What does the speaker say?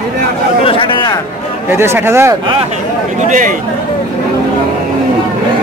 60,000। এদের 60,000? দুটোই।